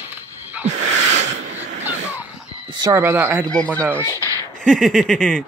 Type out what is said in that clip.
Sorry about that, I had to blow my nose.